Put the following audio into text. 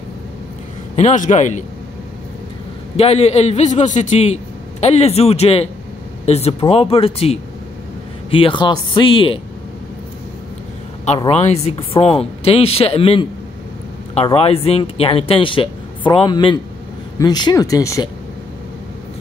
هنا إيش قايل لي؟ قال لي ال viscosity، اللزوجة، is property، هي خاصية، arising from، تنشأ من، arising يعني تنشأ، from من، من شنو تنشأ؟